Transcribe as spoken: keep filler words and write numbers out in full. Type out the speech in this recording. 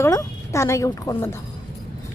ತಾನಾಗೆ ಉಟ್ಕೊಂಡು ಬಂದವು.